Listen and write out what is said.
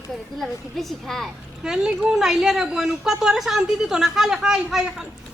করে দুলাভাই কি বেশি খায়? হেলি গুণ আইলে রে বইন, উকা তোরে শান্তি দিত না, খালি খাই, খাই, খাই।